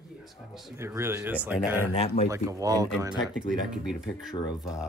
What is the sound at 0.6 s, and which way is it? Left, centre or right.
Speech, centre.